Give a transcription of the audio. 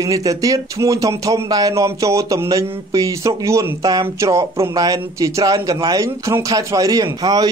ងនេះទៅទៀត ឈ្មួញធំៗដែលនាំចូលទំនិញពីស្រុកយួនតាមច្រកព្រំដែនជាច្រើនកន្លែងក្នុងខេត្តស្វាយរៀងហើយ។